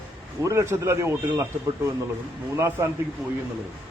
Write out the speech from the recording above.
1 ലക്ഷത്തിലധികം വോട്ടുകൾ നഷ്ടപ്പെട്ടു എന്നുള്ളതും മൂന്നാം സ്ഥാനത്തേക്ക് പോയി എന്നുള്ളതും.